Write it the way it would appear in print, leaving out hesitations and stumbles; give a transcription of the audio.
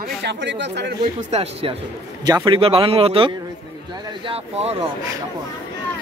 আমি জাফর ইকবাল স্যারের বই খুঁজতে আসছি আসলে। জাফর ইকবাল বানান বলো তো। জাফর।